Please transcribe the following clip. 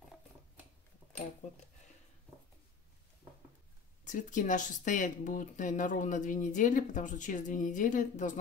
Так вот. Цветки наши стоять будут, наверное, ровно 2 недели, потому что через 2 недели должна